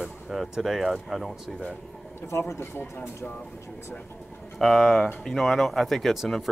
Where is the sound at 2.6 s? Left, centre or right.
Left.